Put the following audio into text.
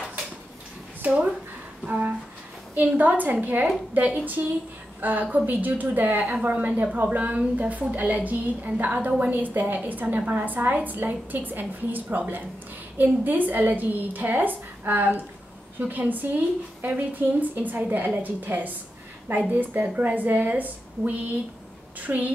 So in dogs and cats, the itchy could be due to the environmental problem, the food allergy, and the other one is the external parasites like ticks and fleas problem. In this allergy test, you can see everything inside the allergy test, like this, the grasses, weed, tree.